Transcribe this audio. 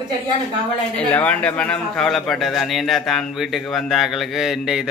சரியான கவலை. இல்லை, வாண்ட மனம் கவலைப்பட்டதான். ஏண்டா தான் வீட்டுக்கு வந்தாக்களுக்கு இந்த.